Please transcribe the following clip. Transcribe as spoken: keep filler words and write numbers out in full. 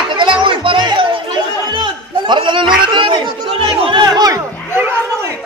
Teka lang, uy, parang... Parang nalulunod na yan eh. Uy!